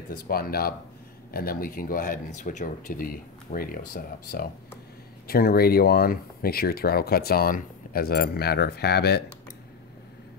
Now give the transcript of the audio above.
This buttoned up, and then we can go ahead and switch over to the radio setup. So turn the radio on, make sure your throttle cut's on as a matter of habit.